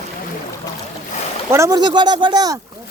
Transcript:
কটা পড়ছে? কটা কটা?